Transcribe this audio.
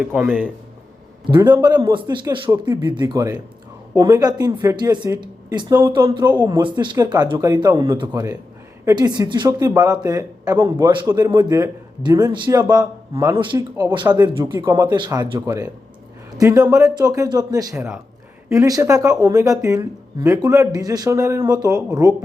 কমে। 2 নম্বরে মস্তিষ্কের শক্তি বৃদ্ধি করে। Omega-3 fatty acid স্নায়ুতন্ত্র ও মস্তিষ্কের কার্যকারিতা উন্নত করে। এটি স্মৃতিশক্তি বাড়াতে এবং বয়স্কদের মধ্যে ডিমেনশিয়া বা মানসিক অবসাদের ঝুঁকি কমাতে সাহায্য করে। 3 নম্বরে চোখের যত্নে সেরা। ইলিশে থাকা ওমেগা-3 মেকুলার ডিজেনারেশনের মতো রোগ।